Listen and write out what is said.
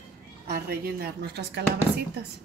A rellenar nuestras calabacitas.